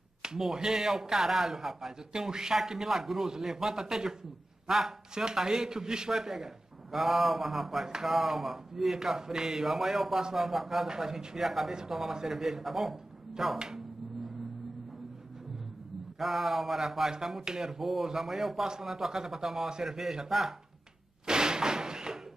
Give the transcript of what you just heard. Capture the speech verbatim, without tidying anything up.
Morrer é o caralho, rapaz. Eu tenho um chá que é milagroso, levanta até defunto, tá? Senta aí que o bicho vai pegar. Calma, rapaz, calma. Fica frio. Amanhã eu passo lá na tua casa pra gente esfriar a cabeça e tomar uma cerveja, tá bom? Tchau. Calma, rapaz, tá muito nervoso. Amanhã eu passo lá na tua casa pra tomar uma cerveja, tá?